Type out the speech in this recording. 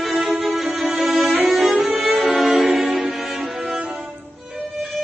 (no speech)